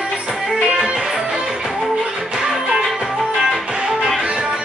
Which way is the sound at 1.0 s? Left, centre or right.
Centre.